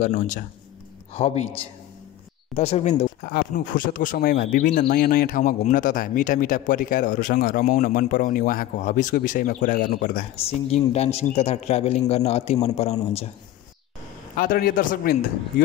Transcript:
गर्नुहुन्छ। हबिज। दर्शकवृन्द, आफ्नो फुर्सदको समयमा विभिन्न नयाँ नयाँ ठाउँमा घुम्न तथा मिठा मिठा परिकारहरूसँग रमाउन मन पराउने उहाँको हबिजको विषयमा कुरा गर्नुपर्दा सिङ्गिङ, डान्सिङ तथा ट्राभलिङ गर्न अति मन पराउनुहुन्छ। आदरणीय दर्शकवृन्द, यो।